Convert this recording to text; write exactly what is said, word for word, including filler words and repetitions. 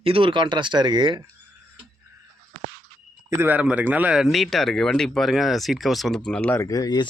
இது ஒரு கான்ட்ராஸ்ட்டாக இருக்குது. இது வேறு மாதிரி இருக்குது. நல்லா நீட்டாக இருக்குது வண்டி. பாருங்கள், சீட் கவர்ஸ் வந்து நல்லா இருக்குது. ஏசி.